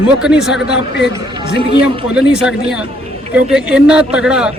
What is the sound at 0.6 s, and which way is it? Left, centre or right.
Speech, left.